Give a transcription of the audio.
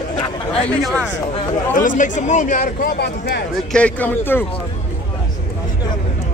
Let's make some room, y'all. The car about to pass. Big K coming through.